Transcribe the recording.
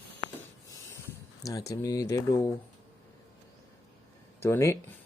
น่าจะมีเดี๋ยวดู ตัวนี้